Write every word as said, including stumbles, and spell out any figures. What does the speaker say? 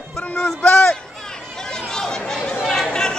Put him to his back.